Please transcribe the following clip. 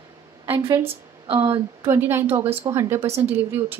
And friends, 29 अगस्त को 100% delivery हो।